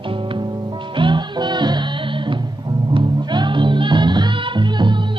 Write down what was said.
Trouble mine, I.